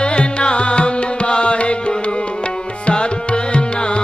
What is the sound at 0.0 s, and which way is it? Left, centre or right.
Music, left.